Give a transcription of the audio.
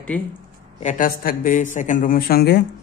একটি অ্যাটাচ থাকবে সেকেন্ড রুমের সঙ্গে।